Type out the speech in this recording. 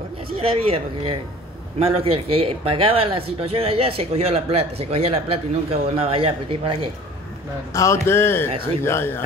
Así era la vida, porque más lo que el que pagaba la situación allá se cogió la plata, se cogía la plata y nunca abonaba allá, pues ¿y para qué? Ah, usted. Así ya.